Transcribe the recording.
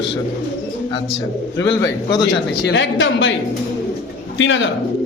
আচ্ছা রুবেল ভাই, কত চান? একদম ভাই 3000।